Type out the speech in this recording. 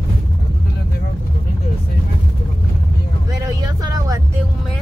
A usted le han dejado tratamiento de 6 meses, pero lo tienen bien. Pero yo solo aguanté un mes.